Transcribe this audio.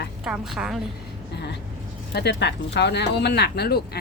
กามค้างเลย นะคะเขาจะตัดของเขานะ โอ้มันหนักนะลูกอ่ะ